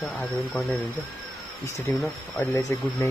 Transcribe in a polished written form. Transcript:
आज पनि कन्टिन्यू हुन्छ। स्टे ट्युन, अहिले चाहिँ गुड नाइट।